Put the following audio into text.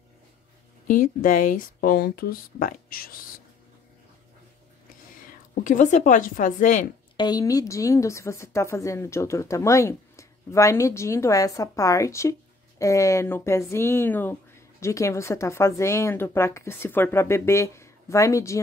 E 10 pontos baixos. O que você pode fazer é ir medindo, se você tá fazendo de outro tamanho, vai medindo essa parte no pezinho de quem você tá fazendo, se for pra bebê, vai medindo.